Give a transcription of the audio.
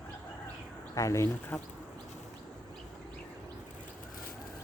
ได้เลยนะครับ